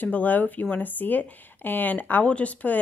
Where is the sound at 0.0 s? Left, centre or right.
Left.